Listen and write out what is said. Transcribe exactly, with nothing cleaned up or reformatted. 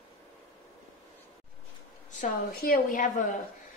So here we have a